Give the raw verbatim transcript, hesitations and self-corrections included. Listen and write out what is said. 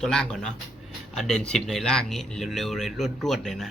ตัวล่างก่อนเนาะ เอาเด่นสิบหน่วยล่างนี้เร็วๆเลยรวดๆเลยนะ